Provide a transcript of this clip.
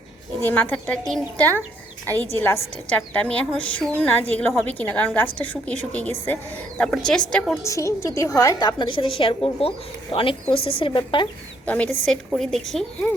এই যে মাথাটা তিনটা আর এই যে লাস্ট চারটা। আমি এখনও শিওর না যে এগুলো হবে কিনা, কারণ গাছটা শুকিয়ে শুকিয়ে গেছে। তারপর চেষ্টা করছি, যদি হয় তা আপনাদের সাথে শেয়ার করব। তো অনেক প্রসেসের ব্যাপার, তো আমি এটা সেট করি দেখি। হ্যাঁ।